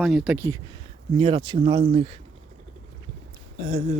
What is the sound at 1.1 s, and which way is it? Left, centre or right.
Speech, centre.